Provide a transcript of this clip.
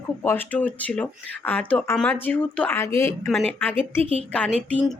খুব কষ্ট হচ্ছিলো। আর তো আমার যেহেতু আগে মানে আগের থেকেই কানে তিন।